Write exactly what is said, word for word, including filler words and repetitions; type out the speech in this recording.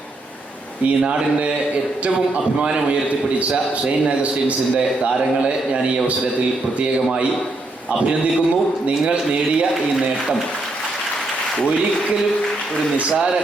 ഈ നാടിന്റെ ഏറ്റവും അഭിമാനമുയർത്തിപ്പിടിച്ച സെയിൻറ്റ് അഗസ്റ്റീൻസിന്റെ താരങ്ങളെ ഞാൻ ഈ അവസരത്തിൽ പ്രത്യേകമായി അഭിനന്ദിക്കുന്നു. നിങ്ങൾ നേടിയ ഈ നേട്ടം ഒരിക്കലും ഒരു നിസാര.